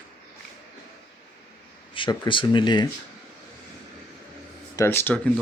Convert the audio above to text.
সব কিছু মিলিয়ে টাইলসটাও কিন্তু।